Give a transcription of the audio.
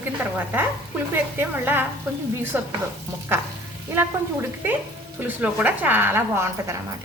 ఉడికిన తర్వాత పులుపు ఎత్తే మళ్ళీ కొంచెం బీసు వస్తుంది ముక్క. ఇలా కొంచెం ఉడికితే పులుసులో కూడా చాలా బాగుంటుంది అన్నమాట.